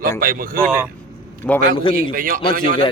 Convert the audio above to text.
เราไปเมื่อคืนนี่ บ่ไปเมื่อคืน มันสิแวะ